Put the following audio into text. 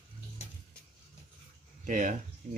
Oke ya, ini.